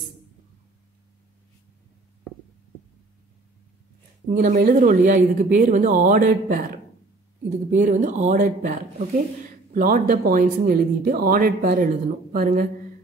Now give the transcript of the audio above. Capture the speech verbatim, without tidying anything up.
இங்கே நம்ம எழுதுகிறோம் இல்லையா, இதுக்கு பேர் வந்து ஆர்டர்ட் பேர். இதுக்கு பேர் வந்து ordered pair. Okay, plot the பாயிண்ட்ஸ்னு எழுதிட்டு ஆர்டர்ட் பேர் எழுதணும். பாருங்கள்.